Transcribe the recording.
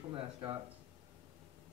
Mascots.